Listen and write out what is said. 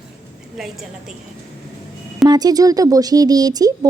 Light জ্বালাতেই হয়। মাছের ঝোল তো বসিয়ে দিয়েছি।